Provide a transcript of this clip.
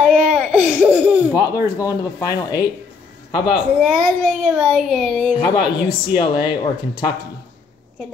Butler's going to the final eight. How about UCLA or Kentucky?